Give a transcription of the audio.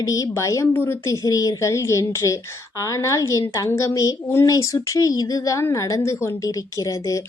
பயம்புறுத்துகிறீர்கள் என்று. ஆனால் என் தங்கமே, உன்னை சுற்றி இதுதான் நடந்து கொண்டிருக்கிறது.